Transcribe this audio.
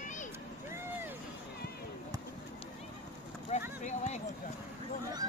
Press it straight away.